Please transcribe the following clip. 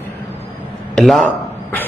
Là.